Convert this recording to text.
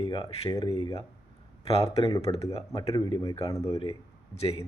ചെയ്യുക, ഷെയർ ചെയ്യുക, പ്രാർത്ഥനയിൽ ഉൾപ്പെടുത്തുക. മറ്റൊരു വീഡിയോയുമായി കാണുന്നവരെ ജയ് ഹിന്ദ്.